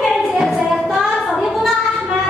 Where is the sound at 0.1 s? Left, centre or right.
Centre.